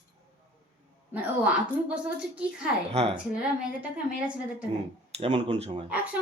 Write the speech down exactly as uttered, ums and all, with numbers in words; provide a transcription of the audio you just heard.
মানে ও আ- তুমি প্রশ্ন করছো কি খায়? হ্যাঁ। ছেলেরা মেয়েদেরটা খায়, মেয়েরা ছেলেদেরটা খায়। হুম, এমন কোন সময়? একসঙ্গে।